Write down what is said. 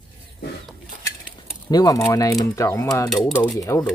Nếu mà mồi này mình trộn đủ độ dẻo, đủ.